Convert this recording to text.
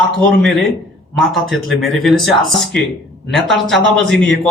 পাথর মেরে মাথা থেতলে মেরে ফেলেছে। আজকে নেতার চাঁদাবাজি নিয়ে।